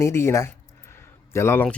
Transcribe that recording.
นี้ดีนะ เดี๋ยวเราลอง